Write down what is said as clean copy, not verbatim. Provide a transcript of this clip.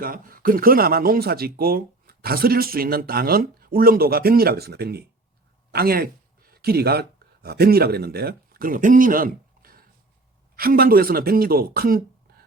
그나마 농사 짓고 다스릴 수 있는 땅은 울릉도가 백리라 그랬습니다. 백리. 땅의 길이가 백리라 그랬는데, 그러니까 백리는 한반도에서는 백리도 큰